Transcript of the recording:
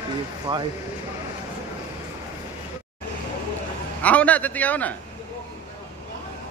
Five. आऊ न, त्यतिकै आऊ न।